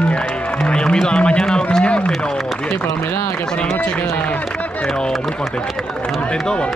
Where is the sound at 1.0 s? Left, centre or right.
Left.